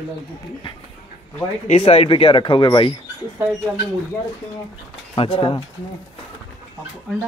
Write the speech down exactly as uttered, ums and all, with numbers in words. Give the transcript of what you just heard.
इस साइड पे क्या रखा हुआ है भाई? इस साइड पे हमने मुर्गियाँ रखी हुई हैं। अच्छा। आपको अंडा।